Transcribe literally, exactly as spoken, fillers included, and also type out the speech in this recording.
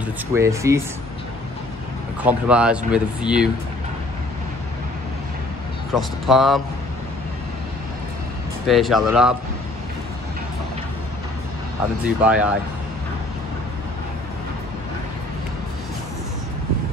Square feet and compromising with a view across the Palm, Burj Al Arab and the Dubai Eye.